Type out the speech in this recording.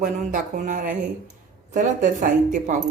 बनवून दाखवणार आहे. चला तर साहित्य पाहू.